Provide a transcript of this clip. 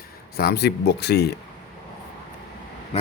30 บวก 4